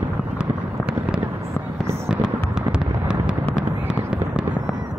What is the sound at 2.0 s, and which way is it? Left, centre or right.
Fireworks, centre.